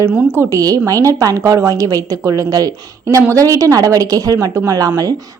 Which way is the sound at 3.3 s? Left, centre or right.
Right.